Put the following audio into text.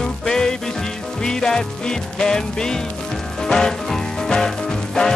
Baby, she's sweet as sweet can be.